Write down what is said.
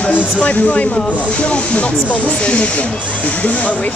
It's by Primark, not sponsored. I wish.